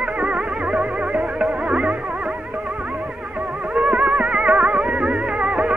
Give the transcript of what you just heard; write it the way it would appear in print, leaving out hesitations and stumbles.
(no speech)